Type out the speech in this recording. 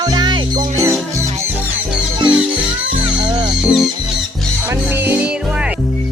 ได้กรงเนี้ย เออ มันมีนี่ด้วย